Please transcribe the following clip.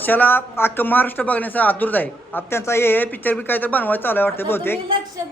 त्याला अख्खं महाराष्ट्र बघण्याचा आतुरता आहे. आता त्यांचा हे पिक्चर बी काहीतरी बनवायचं चालू आहे वाटतं बहुतेक. तुम्ही लक्ष.